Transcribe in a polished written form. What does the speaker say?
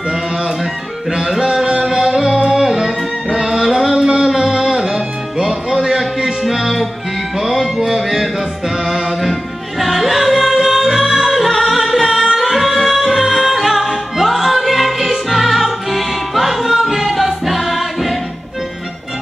Dostanę. Tra la la la la la, tra la la la la la, bo od jakiejś małpki po głowie dostanę. La la la la la la, tra la la la la, bo od jakiejś małpki po głowie dostanie.